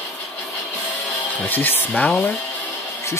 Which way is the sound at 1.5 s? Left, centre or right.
Left.